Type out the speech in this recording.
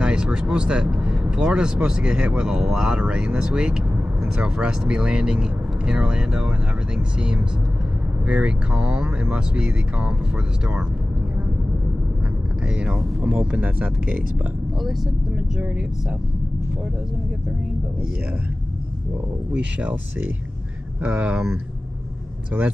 Nice. Florida's supposed to get hit with a lot of rain this week, and so for us to be landing in Orlando and everything seems very calm, it must be the calm before the storm. Yeah. I'm hoping that's not the case, but. Well, they said the majority of South Florida is going to get the rain, but we'll see. Yeah. Well, we shall see. So that's